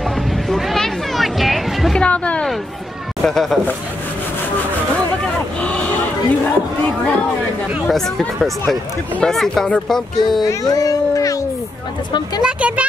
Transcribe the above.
There's some more dirt. Look at all those. Oh, look at that. You got a big one. Presley, of course, like, Presley found her pumpkin. Yay! Want this pumpkin? Look at that.